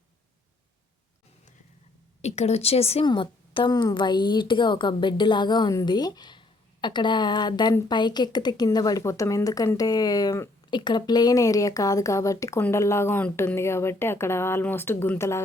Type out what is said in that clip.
ఇక్కడ వచ్చేసి మొత్తం వైట్గా ఒక బెడ్ లాగా ఉంది. అక్కడ దాని పైకి ఎక్కితే కింద పడిపోతాం, ఎందుకంటే ఇక్కడ ప్లెయిన్ ఏరియా కాదు కాబట్టి కొండల్లాగా ఉంటుంది కాబట్టి అక్కడ ఆల్మోస్ట్ గుంతలాగా.